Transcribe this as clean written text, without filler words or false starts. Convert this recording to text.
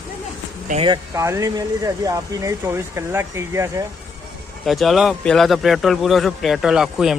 કારણ કે કાલની મેલી છે, હજી આપી નહીં, 24 કલાક થઈ ગયા છે. તો ચલો, પહેલાં તો પેટ્રોલ પૂરો છું, પેટ્રોલ આખું.